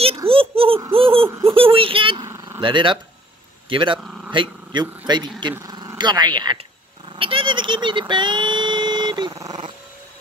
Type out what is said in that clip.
It. Woo, woo, woo, woo, we got. Let it up. Give it up. Hey, you baby, give me it. I don't give me the baby.